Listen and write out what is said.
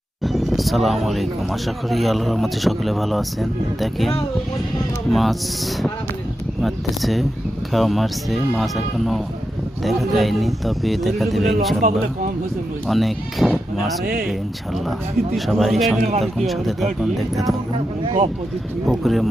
আসসালামু আলাইকুম। আশা করি আল্লাহর রহমতে সকলে ভালো আছেন। দেখেন মাছ মারতেছে, খাওয়া মারছে, মাছ এখনো দেখা দেয়নি, তবে দেখা দেবে ইনশাল্লাহ। অনেক মাছ উঠবে ইনশাল্লাহ। সবাই সঙ্গে থাকুন, সাথে থাকুন, দেখতে থাকুন। পুকুরে।